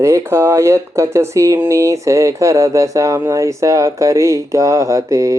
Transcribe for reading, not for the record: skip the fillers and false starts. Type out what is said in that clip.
రేఖాయత్కచసీమ్ని శేఖరదశాం Naisha కరిగాహతే.